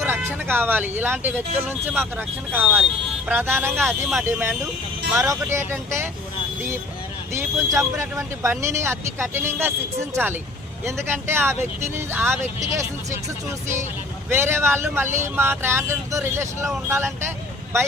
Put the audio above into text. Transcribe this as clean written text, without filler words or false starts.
రక్షణ కావాలి. ఇలాంటి వ్యక్తుల నుంచి మాకు రక్షణ కావాలి. ప్రధానంగా అది మా డిమాండ్. మరొకటి ఏంటంటే దీపుని చంపినటువంటి బన్నీని అతి కఠినంగా శిక్షించాలి. ఎందుకంటే ఆ వ్యక్తికి వేసిన శిక్ష చూసి వేరే వాళ్ళు మళ్ళీ మా ట్రాన్స్జెండర్తో రిలేషన్లో ఉండాలంటే.